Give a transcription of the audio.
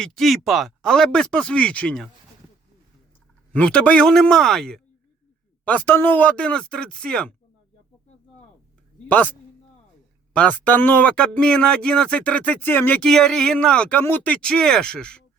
Типа, але без посвідчення. Ну, в тебе його немає. Постанова 1137. Постанова Кабміна 1137, який оригінал, кому ти чешеш?